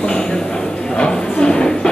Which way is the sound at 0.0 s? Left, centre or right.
Centre.